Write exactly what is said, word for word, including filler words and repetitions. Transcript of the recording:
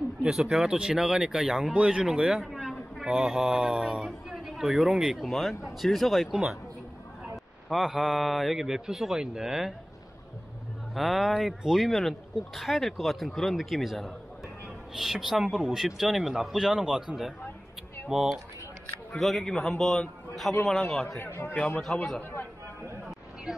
그래서 배가 또 지나가니까 양보해 주는 거야? 아하, 또 요런 게 있구만. 질서가 있구만. 아하, 여기 매표소가 있네. 아이, 보이면은 꼭 타야 될 것 같은 그런 느낌이잖아. 십삼 불 오십 전이면 나쁘지 않은 것 같은데. 뭐 그 가격이면 한번 타볼 만한 것 같아. 오케이, 한번 타보자.